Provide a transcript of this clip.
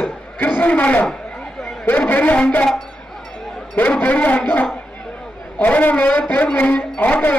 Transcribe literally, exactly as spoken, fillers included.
கிருஷ்ணன் மாயா ஒரு பெரிய அண்டா, ஒரு பெரிய அண்டா. அவனோட தேன்மொழி ஆட்டோ.